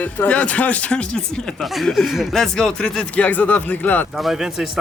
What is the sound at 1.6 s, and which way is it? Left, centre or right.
Speech, centre.